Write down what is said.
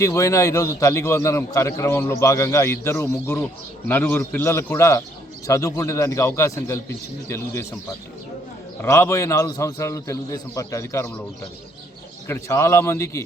పోయినా ఈరోజు తల్లికి వందనం కార్యక్రమంలో భాగంగా ఇద్దరు, ముగ్గురు, నలుగురు పిల్లలు కూడా చదువుకునే దానికి అవకాశం కల్పించింది తెలుగుదేశం పార్టీ. రాబోయే 4 సంవత్సరాలు తెలుగుదేశం పార్టీ అధికారంలో ఉంటుంది. ఇక్కడ చాలామందికి.